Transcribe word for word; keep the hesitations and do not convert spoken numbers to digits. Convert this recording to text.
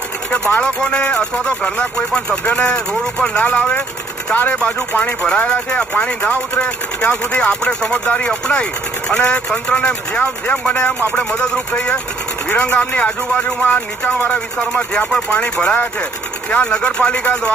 કે બાળકોને અથવા તો ઘરના કોઈ પણ સભ્યને રોડ ઉપર ના લાવે. ચારે બાજુ પાણી ભરાયેલા છે. આ પાણી ના ઉતરે ત્યાં સુધી આપણે સમજદારી અપનાવી અને તંત્રને જ્યાં જેમ બને એમ આપણે મદદરૂપ થઈએ. વિરમગામની આજુબાજુમાં નીચાણવાળા વિસ્તારમાં જ્યાં પણ પાણી ભરાયા છે ત્યાં નગરપાલિકા દ્વારા.